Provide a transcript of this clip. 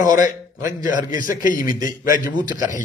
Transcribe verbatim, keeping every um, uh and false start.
Hore rag Hargeysa ka yimiday baa Jabuuti qarxiyey.